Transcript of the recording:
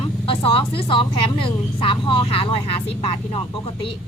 เออสองซื้อสองแถมหนึ่งสามห่อ550 บาทพี่น้องปกติ